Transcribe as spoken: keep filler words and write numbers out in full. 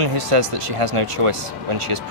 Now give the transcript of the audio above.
Who says that she has no choice when she is.